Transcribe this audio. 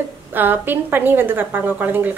பின் பண்ணி வந்து வைப்பாங்க குழந்தைங்களுக்கு.